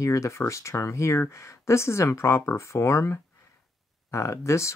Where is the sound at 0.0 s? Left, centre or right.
Left.